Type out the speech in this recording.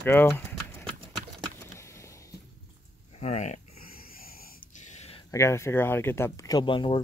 Go. All right. I got to figure out how to get that kill button to work.